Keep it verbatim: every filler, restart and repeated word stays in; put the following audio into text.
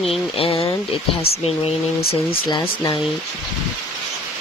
And it has been raining since last night.